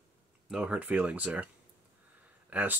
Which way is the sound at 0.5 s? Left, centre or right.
Centre.